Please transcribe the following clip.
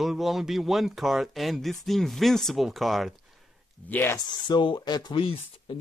Will only be one card, and it's the invincible card. Yes, so at least.